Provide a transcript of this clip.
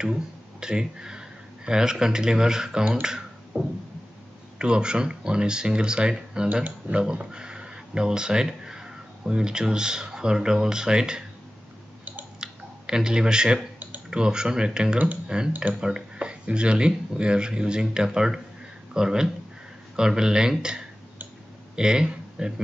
2, 3. Here cantilever count, two option, one is single side, another double side. We will choose for double side. Cantilever shape, two option, rectangle and tapered. Usually we are using tapered corbel. Corbel length A, that